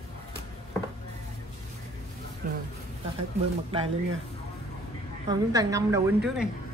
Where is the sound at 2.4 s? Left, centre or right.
Right.